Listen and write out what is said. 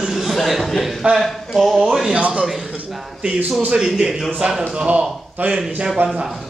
哎，我问你哦，底数是0.03的时候，同学你现在观察。